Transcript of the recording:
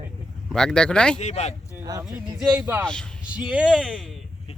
বাঘ দেখো নাই? আমি নিজেই বাঘ। সে।